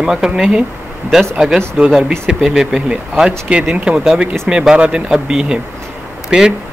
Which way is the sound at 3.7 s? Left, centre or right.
Centre.